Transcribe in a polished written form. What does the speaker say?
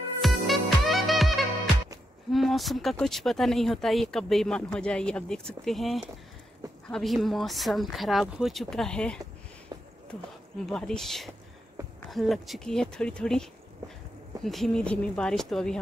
मौसम का कुछ पता नहीं होता, ये कब बेईमान हो जाए। ये आप देख सकते हैं अभी मौसम ख़राब हो चुका है, तो बारिश लग चुकी है थोड़ी थोड़ी, धीमी धीमी बारिश। तो अभी।